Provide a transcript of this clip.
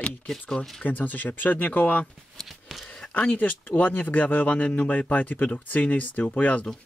I kiepsko kręcące się przednie koła, ani też ładnie wgrawerowany numer partii produkcyjnej z tyłu pojazdu.